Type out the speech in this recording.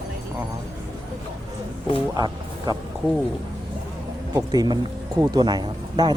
อ๋อ ปูอัดกับคู่ ปกติมันคู่ตัวไหนครับ ได้